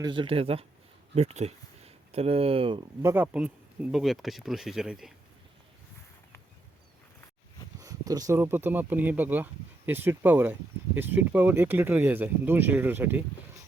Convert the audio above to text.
Result ह्याचा भेटतो आहे. तर बघा, आपण बघूयात कशी प्रोसिजर आहे ती. तर सर्वप्रथम आपण हे बघा, हे स्वीट पॉवर आहे. हे sweet power 1 litre घ्यायचं आहे 200 लिटरसाठी.